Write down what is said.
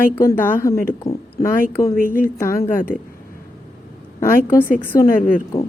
நாய்க்கும் தாகம் எடுக்கும், நாய்க்கும் வெயில் தாங்காது, நாய்க்கும் செக்ஸ் உணர்வு இருக்கும்.